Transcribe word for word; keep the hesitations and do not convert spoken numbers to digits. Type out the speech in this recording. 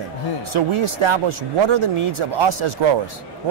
Mm-hmm. So we establish what are the needs of us as growers.